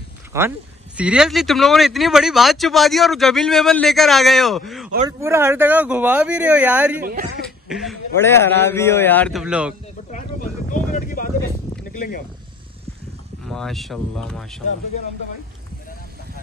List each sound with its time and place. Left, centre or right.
0.3 s speech: centre
5.0 s speech: centre
8.2 s a man's voice: centre
10.1 s vehicle: left
13.5 s speech: centre